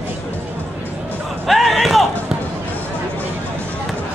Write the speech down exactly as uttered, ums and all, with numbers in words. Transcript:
Hey, Eagle!